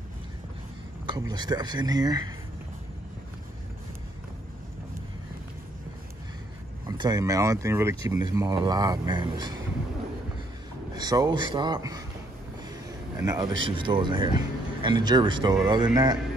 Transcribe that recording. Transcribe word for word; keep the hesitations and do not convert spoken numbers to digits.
A couple of steps in here. I'm telling you, man, only thing really keeping this mall alive, man, is SoleStop and the other shoe stores in here. And the jewelry store. Other than that,